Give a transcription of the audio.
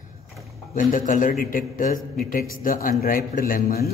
When the color detector detects the unripe lemon,